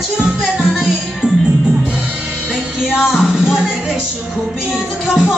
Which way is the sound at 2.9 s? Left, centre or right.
Centre.